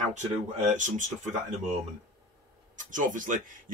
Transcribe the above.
How to do some stuff with that in a moment. So obviously